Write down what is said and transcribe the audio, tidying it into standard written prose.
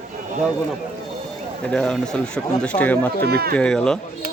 এটা 3950 টাকা মাত্র বিক্রি হয়ে গেল।